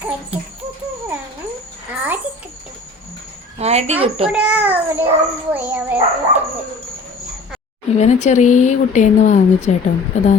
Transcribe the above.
അടി കിട്ടും. ഇവനെ ചെറിയ കുട്ടിയെന്ന് വാങ്ങിച്ചേട്ടോ. അതാ.